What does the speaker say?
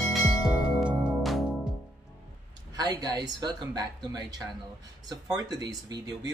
Hi guys! Welcome back to my channel. So for today's video, we